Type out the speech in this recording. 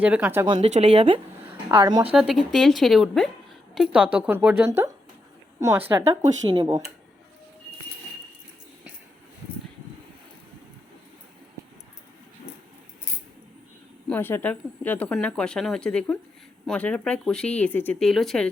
যাবে, কাঁচা গন্ধ চলে যাবে আর মশলা থেকে তেল ছেড়ে উঠবে, ঠিক ততক্ষণ পর্যন্ত মশলাটা কষিয়ে নেব। মশলাটা যতক্ষণ না কষানো হচ্ছে, দেখুন মশলাটা প্রায় কষেই এসেছে, তেলও ছেড়ে।